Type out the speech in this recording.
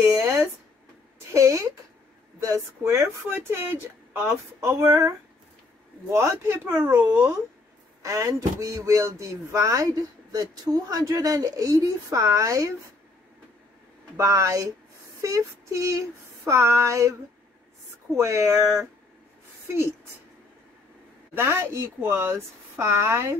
Is take the square footage of our wallpaper roll and we will divide the 285 by 55 square feet. That equals 5.